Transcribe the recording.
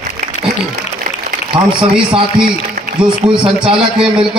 हम सभी साथी जो स्कूल संचालक हैं मिलकर।